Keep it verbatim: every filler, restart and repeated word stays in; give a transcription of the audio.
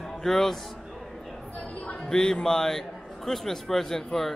Girls be my Christmas present for.